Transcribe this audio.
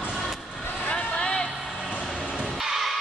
Run, Liz.